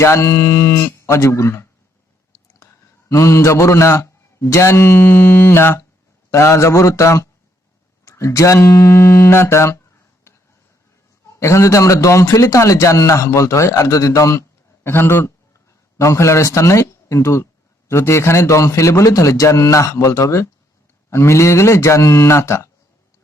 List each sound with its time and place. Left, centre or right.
0.0 s speech: left
3.1 s a man's voice: left
6.3 s speech: left
11.3 s speech: left
14.8 s speech: left
16.0 s speech: left
21.1 s speech: left